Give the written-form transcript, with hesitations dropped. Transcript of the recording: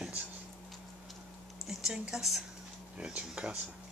Hecha en casa. Hecho en casa.